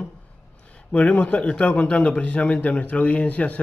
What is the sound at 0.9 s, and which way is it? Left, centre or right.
A man's voice, centre.